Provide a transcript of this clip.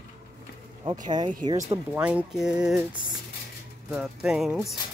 Okay, here's the blankets, the things.